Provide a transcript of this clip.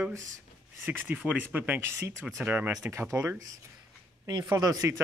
60/40 split bench seats with center armrest and cup holders. And you fold those seats